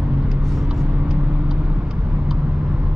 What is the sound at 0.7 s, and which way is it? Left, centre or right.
Vehicle, centre.